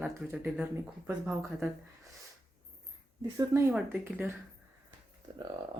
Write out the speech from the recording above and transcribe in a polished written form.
लातूरच्या टेलरने खूपच भाव खातात. दिसत नाही वाटते क्लिअर. तर.